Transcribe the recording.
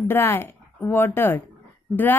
Dry, watered. Dry.